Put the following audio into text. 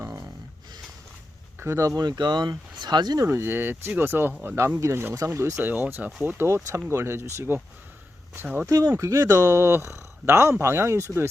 그러다 보니까 사진으로 이제 찍어서 남기는 영상도 있어요. 자, 그것도 참고를 해주시고, 자, 어떻게 보면 그게 더 나은 방향일 수도.